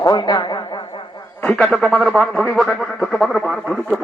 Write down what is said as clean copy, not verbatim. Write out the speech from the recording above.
হয় না। ঠিক আছে, তোমাদের বান্ধবী বটে, তো তোমাদের বান্ধবীকে।